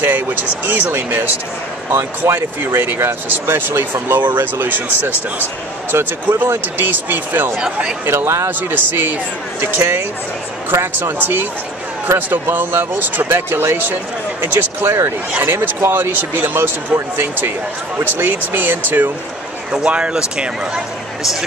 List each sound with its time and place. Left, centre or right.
0.0 s speech: right
1.9 s speech: right
3.6 s speech: right
19.7 s speech: right
21.2 s speech: centre